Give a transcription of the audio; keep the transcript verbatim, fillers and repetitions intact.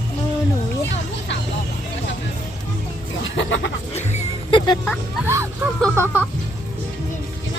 มือหนู พูดสามรอบอะก็ทำ